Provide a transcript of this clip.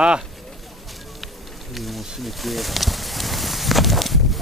Ah. Jongens, een keer.